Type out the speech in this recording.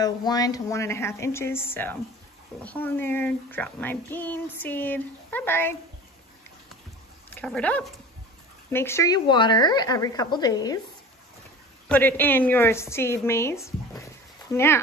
1 to 1.5 inches. So a little hole in there, drop my bean seed. Bye-bye. Cover it up. Make sure you water every couple days. Put it in your seed maze. Now,